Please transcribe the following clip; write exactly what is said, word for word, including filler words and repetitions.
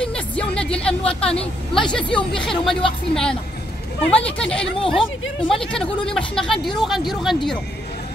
الناس ديالنا ديال الأمن الوطني الله يجازيهم بخير، هما اللي واقفين معانا، هما اللي كنعلموهم، هما اللي كنقولوا لهم حنا غنديروا غنديروا غنديروا.